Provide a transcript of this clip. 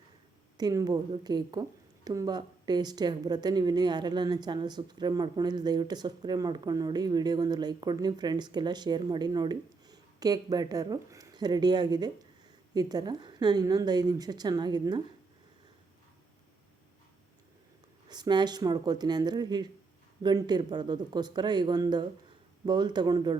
ತಿನ್ಬೋದು. ಕೇಕು ತುಂಬ ಟೇಸ್ಟಿಯಾಗಿ ಬರುತ್ತೆ. ನೀವಿನ್ನೂ ಯಾರೆಲ್ಲ ನನ್ನ ಚಾನಲ್ ಸಬ್ಸ್ಕ್ರೈಬ್ ಮಾಡ್ಕೊಂಡಿಲ್ಲ, ದಯವಿಟ್ಟು ಸಬ್ಸ್ಕ್ರೈಬ್ ಮಾಡ್ಕೊಂಡು ನೋಡಿ. ವಿಡಿಯೋಗೊಂದು ಲೈಕ್ ಕೊಡಿ, ನಿಮ್ಮ ಫ್ರೆಂಡ್ಸ್ಗೆಲ್ಲ ಶೇರ್ ಮಾಡಿ. ನೋಡಿ, ಕೇಕ್ ಬ್ಯಾಟರು ರೆಡಿಯಾಗಿದೆ. ಈ ಥರ ನಾನು ಇನ್ನೊಂದು 5 ನಿಮಿಷ ಚೆನ್ನಾಗಿ ಇದನ್ನ ಸ್ಮ್ಯಾಶ್ ಮಾಡ್ಕೋತೀನಿ. ಅಂದರೆ ಗಂಟಿರಬಾರ್ದು, ಅದಕ್ಕೋಸ್ಕರ ಈಗೊಂದು ಬೌಲ್ ತೊಗೊಂಡು ದೊಡ್ಡ.